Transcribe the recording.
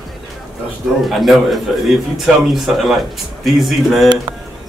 That's dope. I never, if you tell me something like DZ, man,